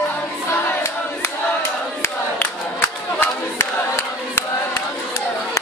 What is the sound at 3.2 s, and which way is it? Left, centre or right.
Battle cry, left.